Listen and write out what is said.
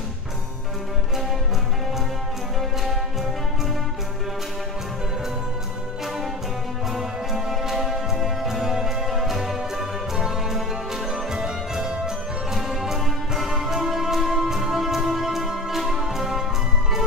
(no speech)